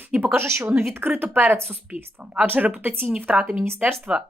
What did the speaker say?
І покажу, що воно відкрито перед суспільством, адже репутаційні втрати Міністерства.